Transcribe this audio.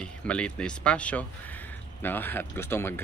Maliit na espasyo, no, at gusto mag